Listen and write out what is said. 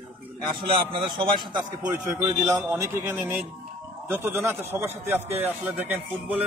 আসলে আপনাদের সবার সাথে আজকে পরিচয় করে দিলাম। অনেক এখানে নেই, যতজন আছে সবার সাথে আজকে আসলে দেখেন ফুটবলের।